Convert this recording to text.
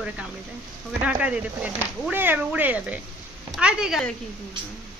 করে কামড়ে দেয়। ওকে ঢাকা দিয়ে দে, প্লেট ঢাকা, উড়ে যাবে, উড়ে যাবে। আয় দেখে কি।